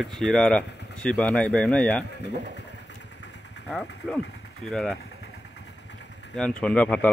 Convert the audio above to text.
Chirara, chi bana ibaina ia, nibo. Aplom, chirara. Ian Chonra Patal.